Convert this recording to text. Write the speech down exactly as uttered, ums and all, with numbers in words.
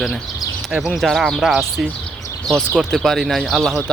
এবং যারা আমরা আছি হজ করতে পারি নাই, আল্লাহ।